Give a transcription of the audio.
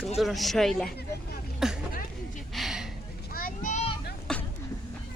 Durun şöyle.